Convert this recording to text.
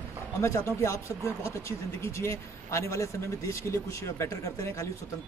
और मैं चाहता हूँ कि आप सब जो है बहुत अच्छी ज़िंदगी जिए, आने वाले समय में देश के लिए कुछ बेटर करते रहें, खाली स्वतंत्र।